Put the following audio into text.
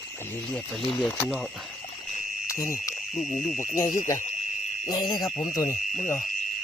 ไปเรื่อยๆไปเรื่อยๆพี่น้อง นี่ลูกนี้ลูกบักใหญ่ขึ้นกัน ใหญ่เลยครับผมตัวนี้มึงเอา